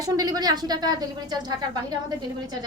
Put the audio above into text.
On delivery 80 টাকা delivery charge, ঢাকার বাইরে আমাদের ডেলিভারি চার্জ।